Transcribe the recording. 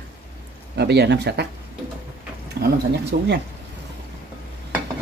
Rồi bây giờ Năm sẽ tắt, Năm sẽ nhắc xuống nha.